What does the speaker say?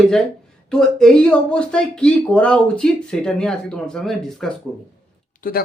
যায়। তো এই অবস্থায় কি করা উচিত সেটা নিয়ে আজকে তোমার সামনে ডিসকাস করব। তো দেখো।